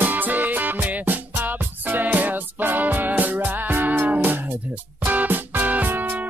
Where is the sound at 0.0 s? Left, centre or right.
Right.